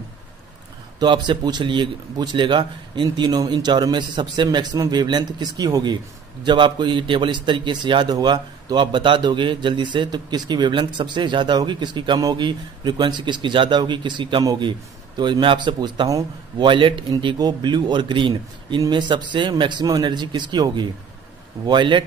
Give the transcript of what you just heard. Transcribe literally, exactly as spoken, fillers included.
तो आपसे पूछ लिए पूछ लेगा इन तीनों इन चारों में से सबसे मैक्सिमम वेवलेंथ किसकी होगी। जब आपको ये टेबल इस तरीके से याद होगा तो आप बता दोगे जल्दी से, तो किसकी वेवलेंथ सबसे ज़्यादा होगी, किसकी कम होगी, फ्रीक्वेंसी किसकी ज़्यादा होगी, किसकी कम होगी। तो मैं आपसे पूछता हूँ, violet, Indigo, blue और ग्रीन, इनमें सबसे मैक्सिमम एनर्जी किसकी होगी? वॉयलेट।